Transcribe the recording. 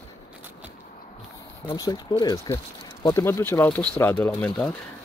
Am să o explorez, că poate mă duce la autostradă la un moment dat.